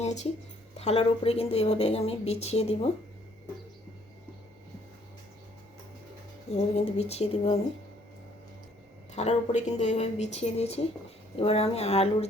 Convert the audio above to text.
নিয়েছি। থালার উপরে কিন্তু এভাবে আমি বিছিয়ে দিব, এভাবে কিন্তু বিছিয়ে দিব আমি। থালার উপরে কিন্তু এভাবে বিছিয়ে দিয়েছি। এবার আমি আলুর